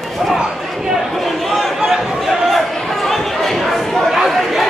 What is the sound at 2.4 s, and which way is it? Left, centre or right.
Chatter, centre.